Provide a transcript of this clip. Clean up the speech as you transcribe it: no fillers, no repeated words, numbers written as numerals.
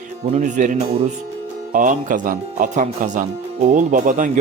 Bunun üzerine Uruz, "Ağam kazan, atam kazan, oğul babadan.